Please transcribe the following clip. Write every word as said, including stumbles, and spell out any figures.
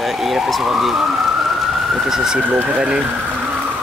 Hier heb je zo van die... Het is dus hier lopen wij nu.